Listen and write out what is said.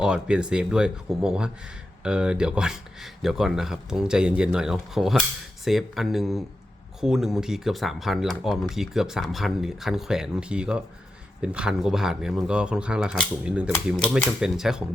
อ่อนเปลี่ยนเซฟด้วย ผมมองว่า เออเดี๋ยวก่อน เดี๋ยวก่อนนะครับ ต้องใจเย็นๆหน่อยเนาะเพราะว่าเซฟอันนึงคู่หนึ่งบางทีเกือบ3,000หลังอ่อนบางทีเกือบ3,000เนี่ยคันแขวนบางทีก็ เป็นพันกว่าบาทเนี่ยมันก็ค่อนข้างราคาสูงนิดนึงแต่บางทีมันก็ไม่จำเป็นใช้ของ